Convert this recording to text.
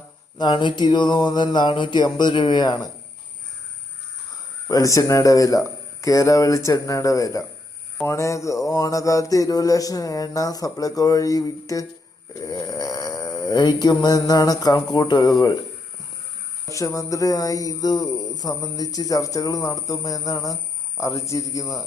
420 മുതൽ 450 രൂപയാണ് വെളിച്ചെണ്ണയുടെ വില, കേര വെളിച്ചെണ്ണയുടെ വില. ഓണക്കാലത്ത് 20 ലക്ഷം എണ്ണ സപ്ലൈകോ വഴി വിറ്റ് കഴിക്കുമെന്നാണ് കണക്കുകൂട്ടലുകൾ. ഭക്ഷ്യമന്ത്രിയുമായി ഇത് സംബന്ധിച്ച് ചർച്ചകൾ നടത്തുമെന്നാണ് അറിയിച്ചിരിക്കുന്നത്.